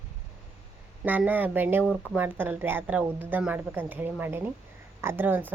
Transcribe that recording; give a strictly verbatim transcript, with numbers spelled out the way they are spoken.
ನಾನು ಬೆಣ್ಣೆ ಉರ್ಕು ಮಾಡ್ತಾರಲ್ಲ ರೀ, ಆ ಥರ ಉದ್ದುದ್ದ ಮಾಡ್ಬೇಕಂತ ಹೇಳಿ ಮಾಡೀನಿ. ಆದ್ರೆ ಒಂದು.